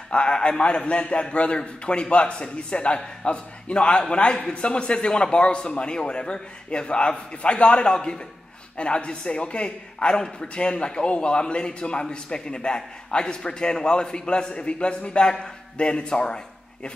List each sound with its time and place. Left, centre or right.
0.1 s a man's voice: left